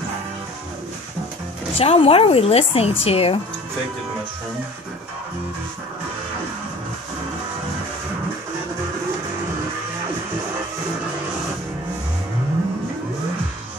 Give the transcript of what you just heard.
John, what are we listening to? Infected Mushroom.